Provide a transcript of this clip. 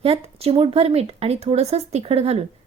ह्यात चिमूटभर मीठ आणि थोडंसंच तिखट घालून.